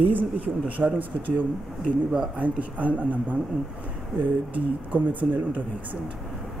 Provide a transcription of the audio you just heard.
Wesentliche Unterscheidungskriterium gegenüber eigentlich allen anderen Banken, die konventionell unterwegs sind.